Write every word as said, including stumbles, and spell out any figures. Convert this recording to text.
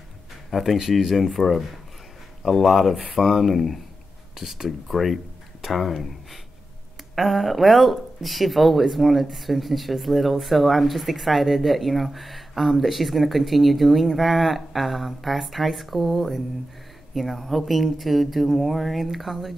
I think she's in for a, a lot of fun and just a great time. Uh, well, she's always wanted to swim since she was little, so I'm just excited that, you know, um, that she's gonna continue doing that um, past high school and, you know, hoping to do more in college.